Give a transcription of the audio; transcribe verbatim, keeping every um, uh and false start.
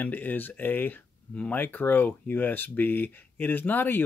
And is a micro U S B. It is not a